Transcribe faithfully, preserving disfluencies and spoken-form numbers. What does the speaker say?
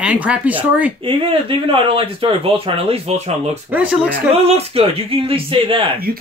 And crappy yeah. story. Even if, even though I don't like the story of Voltron, at least Voltron looks well. Yes, it looks yeah. good. It looks good. You can at least say that. You